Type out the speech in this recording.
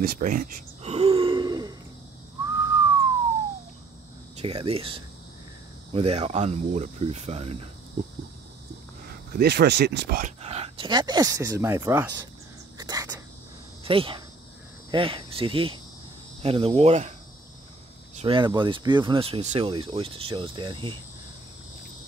This branch. Check out this with our unwaterproof phone. Look at this for a sitting spot. Check out this. This is made for us. Look at that. See? Yeah, sit here, out in the water, surrounded by this beautifulness. We can see all these oyster shells down here.